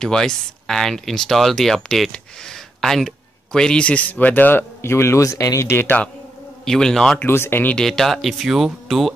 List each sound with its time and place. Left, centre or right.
0.0 s speech: centre
3.6 s speech: left
4.8 s speech: left
6.6 s speech: centre
7.2 s speech: left
7.8 s speech: centre